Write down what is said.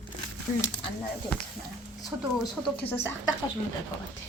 안 나요. 괜찮아요. 소독해서 싹 닦아주면 될 것 같아요.